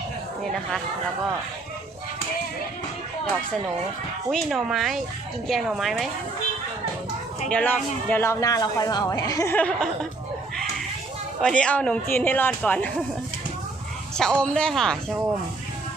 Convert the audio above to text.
นี่นะคะ แล้วก็ ดอกสโหนอุ้ยหน่อไม้ กินแกงหน่อไม้ไหม เดี๋ยวรอบหน้าเราค่อยมาเอาแฮะ วันนี้เอาขนมจีนให้รอดก่อน ชะอมด้วยค่ะ ชะอม